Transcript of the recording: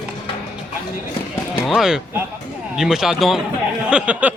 Oo nga eh. Hindi masyadong.